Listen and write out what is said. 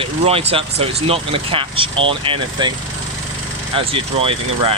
Right up so it's not going to catch on anything as you're driving around.